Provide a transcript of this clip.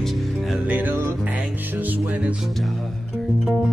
A little anxious when it's dark.